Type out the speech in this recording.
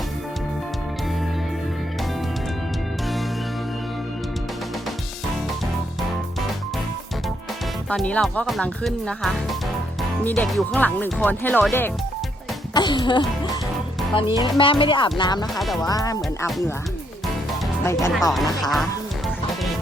ตอนนี้เราก็กำลังขึ้นนะคะ มีเด็กอยู่ข้างหลังหนึ่งคน Hello เด็ก ตอนนี้แม่ไม่ได้อาบน้ำนะคะ แต่ว่าเหมือนอาบเหงื่อ ไปกันต่อนะคะ